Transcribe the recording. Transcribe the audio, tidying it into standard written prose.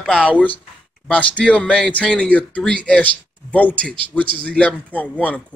hours by still maintaining your 3S voltage, which is 11.1, of course.